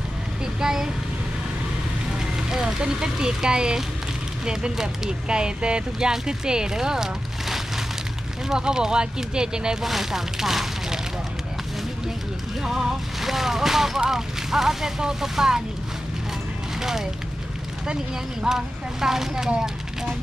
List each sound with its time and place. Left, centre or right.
0.6 s speech: centre
2.1 s speech: centre
9.8 s speech: centre
12.6 s speech: centre
16.8 s speech: centre
18.4 s speech: centre